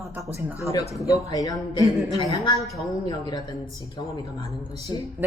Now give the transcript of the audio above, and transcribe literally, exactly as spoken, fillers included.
생각하거든요. 오히려 그거 관련된 음, 음, 음. 다양한 경력이라든지 경험이 더 많은 것이. 네.